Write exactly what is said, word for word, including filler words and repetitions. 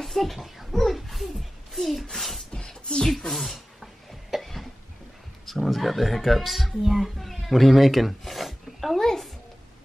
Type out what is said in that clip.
Someone's got the hiccups. Yeah. What are you making? A list.